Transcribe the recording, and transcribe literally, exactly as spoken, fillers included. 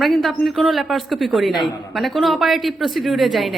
আমরা কিন্তু আপনি কোনো ল্যাপারোস্কোপি করি নাই, মানে কোনো অপারেটিভ প্রসিডিউরে যাই নাই।